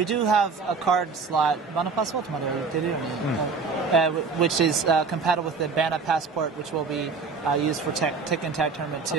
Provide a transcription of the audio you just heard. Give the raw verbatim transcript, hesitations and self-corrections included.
We do have a card slot, バナパスポートまでは言ってるよね。Uh, which is uh, compatible with the Bana Passport, which will be uh, used for Tech, Tekken Tag Tournament two.